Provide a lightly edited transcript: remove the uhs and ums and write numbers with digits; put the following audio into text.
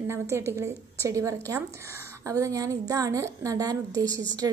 രണ്ടാമത്തെ ചട്ടികൾ ചെടി പറിക്കാം. അപ്പോൾ ഞാൻ ഇതാണ് നടാൻ ഉദ്ദേശിച്ചിട്ടുള്ളത്.